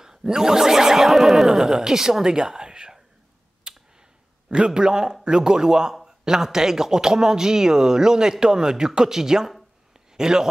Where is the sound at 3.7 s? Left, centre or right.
Right.